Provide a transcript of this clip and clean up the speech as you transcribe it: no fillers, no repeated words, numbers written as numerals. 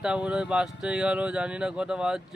বোধহয় বাজতেই গেল, জানি না কটা বাজছে।